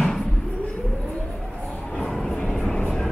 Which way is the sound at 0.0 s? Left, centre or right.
Centre.